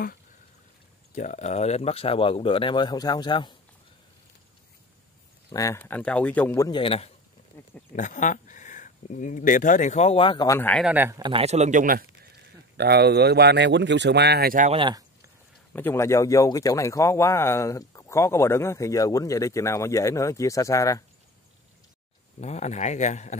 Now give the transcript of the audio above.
Trời ơi, đánh bắt xa bờ cũng được anh em ơi, không sao không sao. Nè, anh Châu với Trung quýnh vậy nè. Đó. Địa thế này khó quá, còn anh Hải đó nè, anh Hải sau lưng Trung nè. Trời ơi, ba anh em quýnh kiểu sự ma hay sao quá nha. Nói chung là giờ vô cái chỗ này khó quá, khó có bờ đứng thì giờ quýnh vậy đi, chừng nào mà dễ nữa chia xa xa ra. Đó, anh Hải ra, anh.